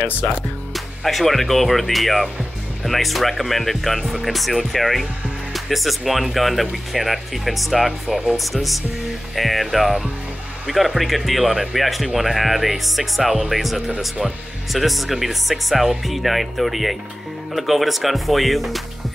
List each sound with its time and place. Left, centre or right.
0.2 s speech: left
0.7 s speech: centre